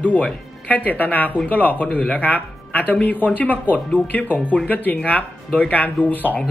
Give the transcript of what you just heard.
ด้วยแค่เจตนาคุณก็หลอกคนอื่นแล้วครับอาจจะมีคนที่มากดดูคลิปของคุณก็จริงครับโดยการดู